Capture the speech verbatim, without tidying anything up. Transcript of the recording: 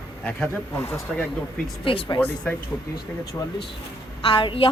এক হাজার পঞ্চাশ টাকা একদম fixed price. Fixed price. Body size ছত্রিশ থেকে চুয়াল্লিশ। আর ইয়া।